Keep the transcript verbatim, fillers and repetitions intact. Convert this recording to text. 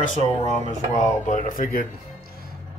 Espresso rum as well, but I figured.